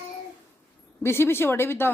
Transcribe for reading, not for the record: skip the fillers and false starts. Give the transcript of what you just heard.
ಬಿಸಿ ಬಿಸಿ vada ಬಿದ್ದಾವ.